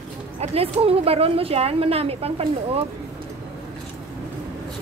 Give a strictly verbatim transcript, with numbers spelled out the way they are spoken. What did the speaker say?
At least kung hubaron mo siya, manami pang panloob.